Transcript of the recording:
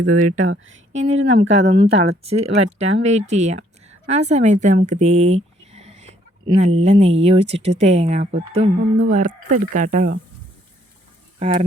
കേട്ടോ. എന്നിട്ട് നമുക്കതൊന്ന് തിളച്ച് വറ്റാൻ വെയിറ്റ് ചെയ്യാം. ആ സമയത്ത് നമുക്ക് ദേ നല്ല നെയ്യ് ഒഴിച്ചിട്ട് തേങ്ങാക്കൊത്തും ഒന്ന് വറുത്തെടുക്കാം കേട്ടോ. കാരണം.